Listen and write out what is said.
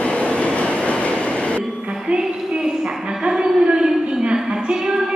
各駅停車中目黒行きが8両。